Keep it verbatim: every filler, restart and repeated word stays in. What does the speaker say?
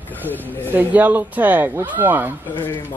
Goodness. The yellow tag. Which one? Oh my.